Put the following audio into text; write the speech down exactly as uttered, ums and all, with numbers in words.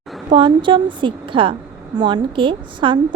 পঞ্চম শিক্ষা, মনকে শান্ত।